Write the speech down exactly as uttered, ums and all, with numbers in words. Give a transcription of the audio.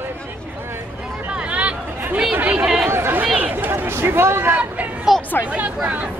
Squeeze, D J, squeeze. Keep holding that. Oh, sorry.